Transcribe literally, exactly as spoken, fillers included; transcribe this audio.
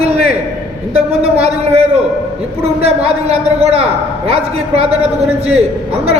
ఇంతకుముందు మాదిగలు వేరు, ఇప్పుడు ఉండే మాదిగలందరూ కూడా రాజకీయ ప్రాధాన్యత గురించి అందరూ.